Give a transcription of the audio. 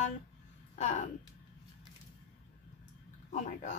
Oh my god.